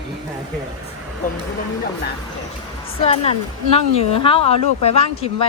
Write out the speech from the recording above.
ผมคือว่ามีน้ำหนัก ส่วนนั่นน้องหยือเฮาเอาลูกไปว่างถิ่มไว้